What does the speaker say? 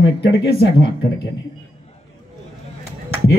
ఇక్కడికి, సగం అక్కడికి.